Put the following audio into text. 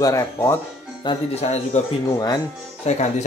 Repot, nanti di sana juga bingungan. Saya ganti.